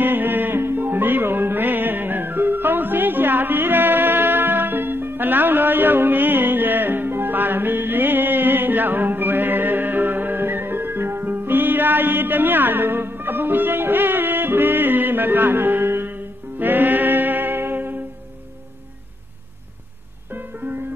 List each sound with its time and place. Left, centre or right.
0.0 s music: right
20.2 s music: right